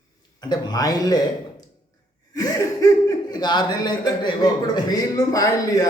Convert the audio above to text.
అంటే మా ఇల్లే. ఇక 6 నెలలు అయిందంటే ఇప్పుడు మీ ఇల్లు మా ఇల్లు.